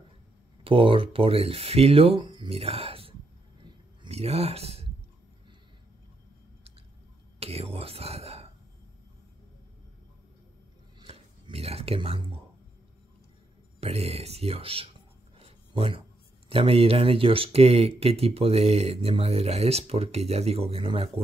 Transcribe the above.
Por el filo, mirad, mirad, qué gozada. Mirad qué mango, precioso. Bueno, ya me dirán ellos qué tipo de madera es, porque ya digo que no me acuerdo.